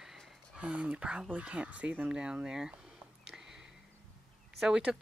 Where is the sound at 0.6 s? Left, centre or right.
Right.